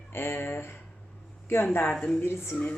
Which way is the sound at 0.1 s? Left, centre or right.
Left.